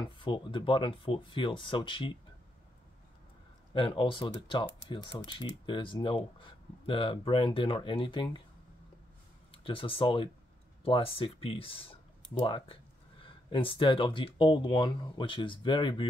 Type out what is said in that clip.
The button feels so cheap, and also the top feels so cheap. There's no branding or anything, just a solid plastic piece, black, instead of the old one, which is very beautiful.